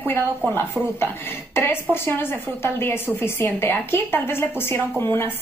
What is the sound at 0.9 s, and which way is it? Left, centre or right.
A woman's voice, left.